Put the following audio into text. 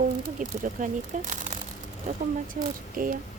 흙이 부족하니까 조금만 채워줄게요.